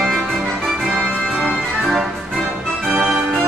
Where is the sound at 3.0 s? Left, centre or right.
Centre.